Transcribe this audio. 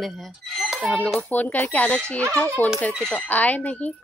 है। तो हम लोग को फ़ोन करके आना चाहिए था, फ़ोन करके तो आए नहीं।